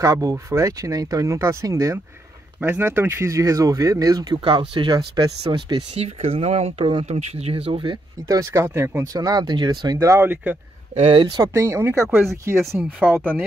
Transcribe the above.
cabo flat, né? Então ele não tá acendendo. Mas não é tão difícil de resolver, mesmo que o carro seja, as peças são específicas, não é um problema tão difícil de resolver. Então esse carro tem ar-condicionado, tem direção hidráulica. Ele só tem, a única coisa que assim falta nele